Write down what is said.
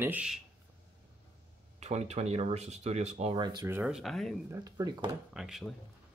Ish. 2020 Universal Studios, all rights reserved. That's pretty cool, actually.